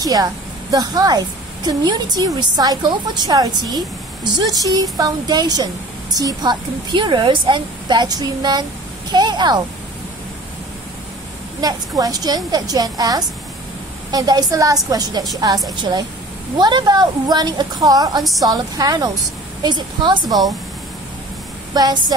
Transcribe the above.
Here, The Hive, Community Recycle for Charity, Zuchi Foundation, Teapot Computers, and Battery Man KL. Next question that Jen asked, and that is the last question that she asked actually. What about running a car on solar panels? Is it possible? Ben